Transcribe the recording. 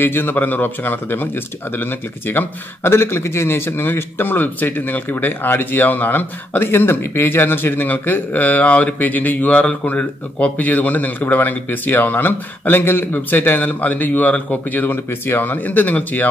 Page എന്ന് പറയുന്ന ഒരു ഓപ്ഷൻ കാണാൻ സാധ്യമാകും. ജസ്റ്റ് അതിലൊന്ന് ക്ലിക്ക് ചെയ്യുക. അതിൽ ക്ലിക്ക് ചെയ്തതിനു ശേഷം നിങ്ങൾക്ക് ഇഷ്ടമുള്ള വെബ്സൈറ്റ് നിങ്ങൾക്ക് ഇവിടെ ആഡ് ചെയ്യാവുന്നതാണ്. അത് എന്തും ഈ പേജ് ആയിരുന്നാലും ശരി, നിങ്ങൾക്ക് ആ ഒരു പേജിന്റെ URL കൊണ്ട് കോപ്പി ചെയ്തുകൊണ്ട് നിങ്ങൾക്ക് ഇവിടെ വേണമെങ്കിൽ പേസ്റ്റ് ചെയ്യാവുന്നതാണ്. അല്ലെങ്കിൽ വെബ്സൈറ്റ് ആയിരുന്നാലും അതിന്റെ URL copy ചെയ്തുകൊണ്ട് പേസ്റ്റ് ചെയ്യാവുന്നതാണ്. എന്ത് നിങ്ങൾ ചെയ്യാവുന്നതാണ്.